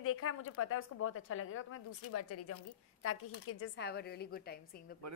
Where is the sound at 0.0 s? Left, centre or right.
Left.